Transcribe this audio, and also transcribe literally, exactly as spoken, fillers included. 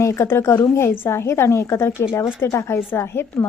एकत्र करून घ्यायचं आहे आणि एकत्र केल्यावरच ते टाकायचं आहे. मग.